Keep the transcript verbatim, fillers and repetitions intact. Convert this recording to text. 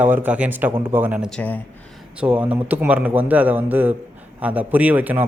அவருக்கு அகேன்ஸ்டாக கொண்டு போக நினச்சேன். ஸோ அந்த முத்துக்குமரனுக்கு வந்து அதை வந்து அதை புரிய வைக்கணும்.